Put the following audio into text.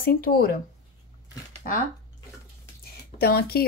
Cintura, tá? Então, aqui,